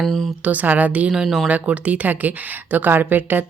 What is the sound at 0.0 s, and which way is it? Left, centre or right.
Speech, centre.